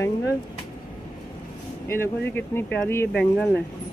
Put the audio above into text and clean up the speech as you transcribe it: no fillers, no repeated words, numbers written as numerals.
Bangle, ये देखो जी कितनी प्यारी ये बैंगल है।